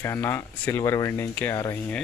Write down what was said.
फैना silver welding के आ रही है।